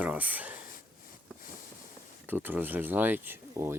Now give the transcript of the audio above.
Раз. Тут розрізають. Ой.